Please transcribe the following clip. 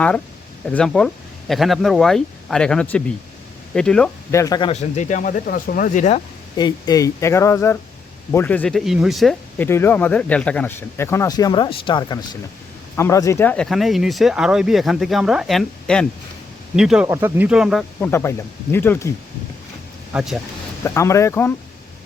আর example, এখানে আপনার Y আর এখানে হচ্ছে বি। এটি হলো ডেল্টা কানেকশন, যেটা আমাদের ট্রান্সফরমার যেটা এই 11,000 ভোল্টেজ যেটা ইন হয়েছে, এটা হলো আমাদের ডেল্টা কানেকশন। এখন আসি আমরা স্টার কানেকশনে। আমরা যেটা এখানে ইন হয়েছে আর ওয়াই বি, এখান থেকে আমরা N N neutral, অর্থাৎ নিউট্রাল আমরা কোনটা পাইলাম, নিউট্রাল কি? আচ্ছা, তা আমরা এখন